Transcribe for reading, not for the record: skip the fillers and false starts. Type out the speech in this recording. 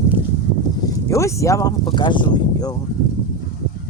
І ось я вам покажу його.